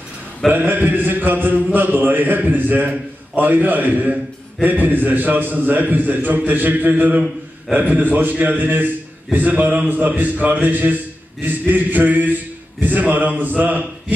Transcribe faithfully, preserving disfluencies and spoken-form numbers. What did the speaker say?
Ben hepinizin katılımından dolayı hepinize ayrı ayrı, hepinize, şahsınıza, hepinize çok teşekkür ediyorum. Hepiniz hoş geldiniz. Bizim aramızda biz kardeşiz, biz bir köyüz. Bizim aramızda